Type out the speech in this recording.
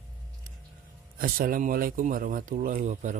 Assalamualaikum warahmatullahi wabarakatuh.